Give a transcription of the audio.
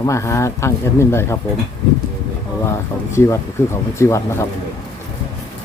มาหาทางแอดมินได้ครับผม เพราะว่าเขาบัญชีวัดก็คือเขาบัญชีวัดนะครับ